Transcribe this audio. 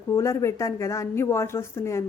Cooler పెట్టాను కదా, అన్ని వాటర్ వస్తున్నాయి.